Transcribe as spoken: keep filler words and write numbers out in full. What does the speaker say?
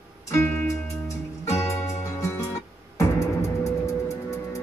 (no speech)